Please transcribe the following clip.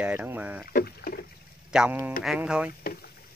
Về đặng mà trồng ăn thôi.